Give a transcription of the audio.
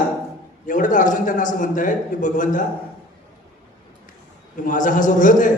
एवढं तर अर्जुन त्यांना असं म्हणतायत की भगवंता, की माझा हा जो रथ आहे.